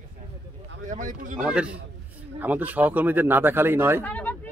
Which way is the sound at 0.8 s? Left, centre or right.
Right.